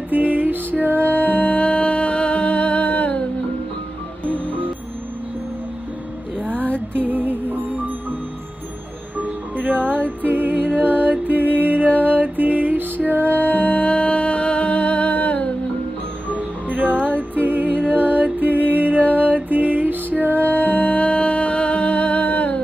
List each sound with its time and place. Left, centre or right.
0.1 s music: right
1.0 s music: left
6.4 s music: right
9.2 s music: right
13.3 s music: left
17.0 s music: right
20.4 s music: left